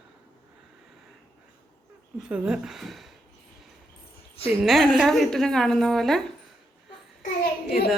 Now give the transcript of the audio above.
അപ്പോൾ ഇത് പിന്നെ എല്ലാ വീട്ടിലും കാണുന്ന പോലെ ഇത്.